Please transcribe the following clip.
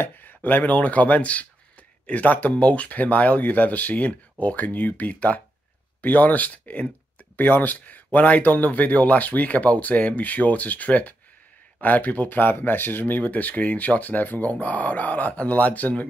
Let me know in the comments. Is that the most Pimile you've ever seen, or can you beat that? Be honest. Be honest. When I done the video last week about my shortest trip, I had people private messaging me with the screenshots and everything going, no, no, no. And the lads in